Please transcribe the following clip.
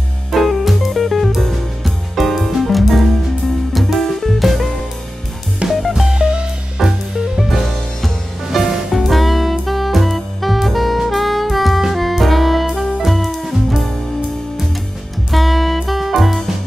(no speech)